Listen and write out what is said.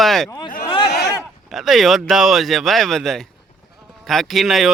ભાઈ, આ તો યોદ્ધાઓ છે ભાઈ બધા, ખાખીના.